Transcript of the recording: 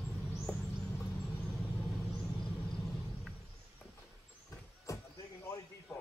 I'm digging only deeper.